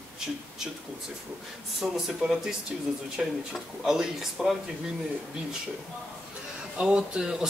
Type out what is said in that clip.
Чітку цифру. Стосовно сепаратистів зазвичай не чітку, але їх справді гине більше. А от.